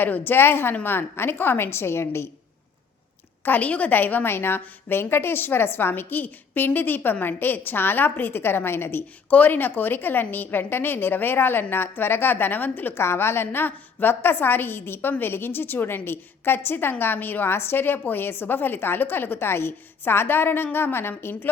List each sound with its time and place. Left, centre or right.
0.0 s a woman's voice: left
3.4 s a woman's voice: left
12.9 s a woman's voice: left